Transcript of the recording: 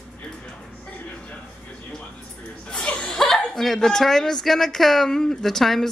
You're jealous. You're just jealous because you want this for yourself. Okay, the time is going to come. The time is.